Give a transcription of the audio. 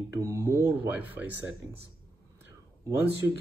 Into more Wi-Fi settings. Once you